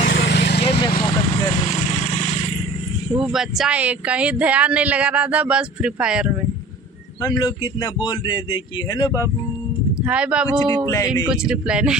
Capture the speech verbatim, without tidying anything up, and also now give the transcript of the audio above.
Game में focus कर रही है। वो बच्चा है, कहीं ध्यान नहीं लगा रहा था, बस फ्री फायर में। हम लोग कितना बोल रहे थे कि हेलो बाबू, हाय बाबू, कुछ रिप्लाई लेकिन कुछ नहीं। रिप्लाई नहीं।